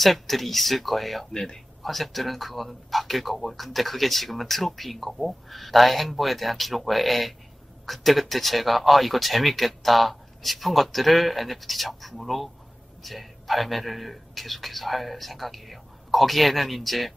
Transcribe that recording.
컨셉들이 있을 거예요. 네네. 컨셉들은 그거는 바뀔 거고, 근데 그게 지금은 트로피인 거고, 나의 행보에 대한 기록 외에 그때그때 제가 아, 이거 재밌겠다 싶은 것들을 NFT 작품으로 이제 발매를 계속해서 할 생각이에요. 거기에는 이제